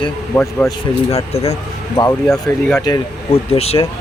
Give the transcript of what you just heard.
বজবজ ফেরিঘাট থেকে বাউরিয়া ফেরিঘাটের উদ্দেশ্যে।